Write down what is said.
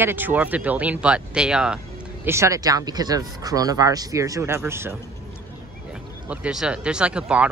Get a tour of the building, but they shut it down because of coronavirus fears or whatever, so yeah. Look, there's like a bottle.